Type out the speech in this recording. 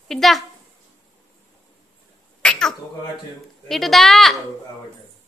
ఇద్దా ఇటుదా.